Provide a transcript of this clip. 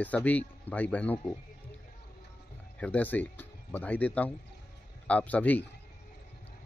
सभी भाई बहनों को हृदय से बधाई देता हूं। आप सभी।